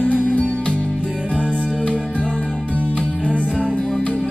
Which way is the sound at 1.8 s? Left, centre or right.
Left.